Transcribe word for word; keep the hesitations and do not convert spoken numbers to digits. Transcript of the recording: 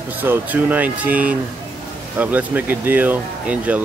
Episode two nineteen of Let's Make a Deal in July.